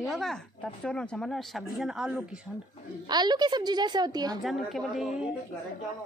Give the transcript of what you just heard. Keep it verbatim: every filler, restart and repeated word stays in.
होगा तब चलो मतलब सब्जी जन आलू की सुन। आलू की सब्जी जैसे होती है। जन के बोली।